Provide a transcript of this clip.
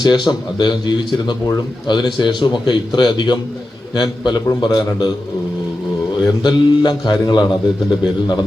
ശേഷം അദ്ദേഹം ജീവിച്ചിരുന്നപ്പോഴും അതിനുശേഷവുമൊക്കെ ഇത്രയധികം ഞാൻ പലപ്പോഴും പറയാറുണ്ട്, എന്തെല്ലാം കാര്യങ്ങളാണ് അദ്ദേഹത്തിന്റെ പേരിൽ നടന്നത്.